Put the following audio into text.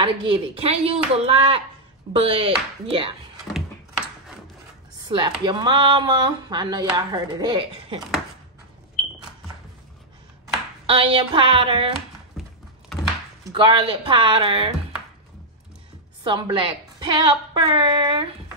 Gotta get it. Can't use a lot, but yeah. Slap your mama. I know y'all heard of that. Onion powder, garlic powder, some black pepper.